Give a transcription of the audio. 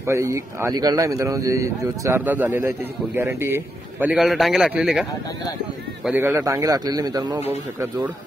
अलीकडला आहे मित्रांनो, जो चार दात झालेला आहे त्याची फुल गॅरंटी आहे. पलीकडला टांगेला हाकलेले का? पलीकडला टांगेला हाकलेले मित्रांनो, बघू शकता जोड.